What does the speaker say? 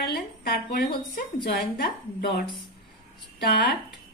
তারপরে হচ্ছে join the dots, start.